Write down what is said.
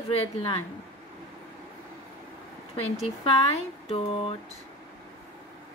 Red line. 25.